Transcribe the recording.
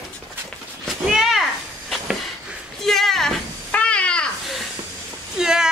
爹，爹，爸，爹。